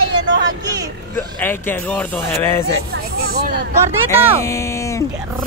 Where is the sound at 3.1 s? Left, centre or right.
Right.